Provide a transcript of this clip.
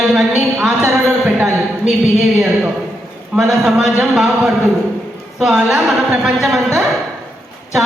ఇవన్నీ ఆచరణలో పెట్టాలి మీ బిహేవియర్తో. మన సమాజం బాగుపడుతుంది. సో అలా మన ప్రపంచం అంతా.